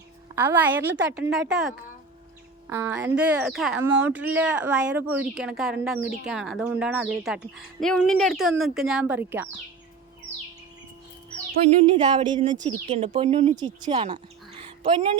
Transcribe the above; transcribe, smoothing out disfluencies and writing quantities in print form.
ആ വയറിൽ തട്ടണ്ടാട്ടാ. ആ എന്ത് മോട്ടറിൽ വയറ് പോയിരിക്കുകയാണ്, കറണ്ട് അങ്ങടിക്കാണ്, അതുകൊണ്ടാണ് അതിൽ തട്ടുന്നത്. നീ ഉണ്ണിന്റെ അടുത്ത് വന്ന് നിൽക്ക്, ഞാൻ പറിക്കാം. പൊന്നുണ്ണി ഇതാ അവിടെ ഇരുന്ന് ചിരിക്കുന്നുണ്ട്. പൊന്നുണ്ണി ചിച്ച് കാണാം. പൊന്നുണ്ണി.